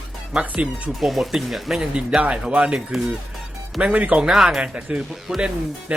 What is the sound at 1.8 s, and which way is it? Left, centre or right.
Speech, right.